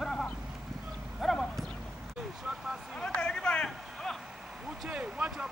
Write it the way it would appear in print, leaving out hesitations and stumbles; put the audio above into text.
Short passing. Uche, watch your.